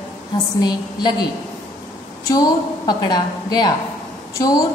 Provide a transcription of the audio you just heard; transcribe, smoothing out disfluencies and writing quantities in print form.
हंसने लगे। चोर पकड़ा गया। चोर।